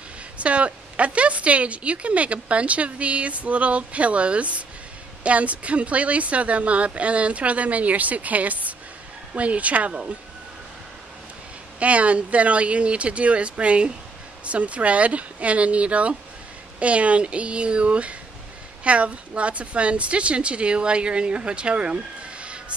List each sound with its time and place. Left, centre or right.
0.4 s speech: right
11.8 s speech: right
22.4 s a sound: right